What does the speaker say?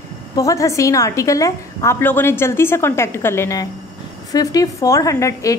बहुत हसीन आर्टिकल है, आप लोगों ने जल्दी से कांटेक्ट कर लेना है। 5480।